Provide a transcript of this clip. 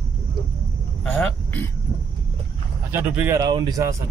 Aha. Acha tupige raundi sasa.